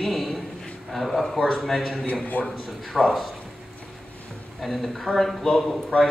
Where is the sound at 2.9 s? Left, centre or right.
Centre.